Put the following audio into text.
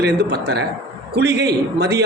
10:30, குளிகை மதியம்.